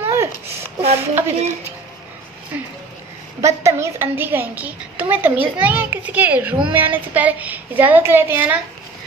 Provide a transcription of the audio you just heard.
अभी बदतमीज अंधी कहीं की, तुम्हें तमीज़ नहीं है किसी के रूम में आने से पहले इजाज़त लेते हैं ना।